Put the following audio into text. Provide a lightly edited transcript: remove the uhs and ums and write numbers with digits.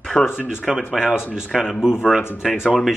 person just come into my house and just kind of move around some tanks. I want to make